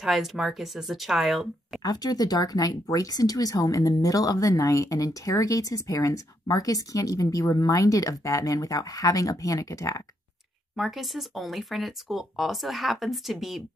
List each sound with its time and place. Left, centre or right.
0.0 s speech: centre
1.8 s speech: left
10.8 s speech: centre